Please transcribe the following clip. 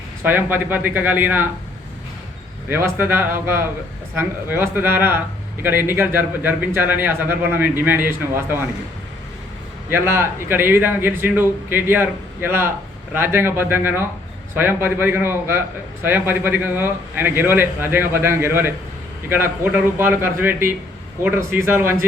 స్వయం ప్రతిపత్తిక కలిగిన వ్యవస్థ ఒక వ్యవస్థ ద్వారా ఇక్కడ ఎన్నికలు జరిపించాలని ఆ సందర్భంలో మేము డిమాండ్ చేసినాం. వాస్తవానికి ఇలా ఇక్కడ ఏ విధంగా గెలిచిండు కేటీఆర్, ఎలా రాజ్యాంగబద్ధంగానో స్వయం ప్రతిపదికనో ఆయన గెలవలే, రాజ్యాంగబద్ధంగా గెలవలే. ఇక్కడ కోట్ల రూపాయలు ఖర్చు పెట్టి కోట్ల సీసాలు వంచి.